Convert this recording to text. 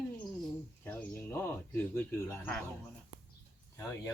แถวอีหยังเนาะชื่อคือชื่อร้าน ถ่าย ก่อน ผมมานะ แถวอีหยัง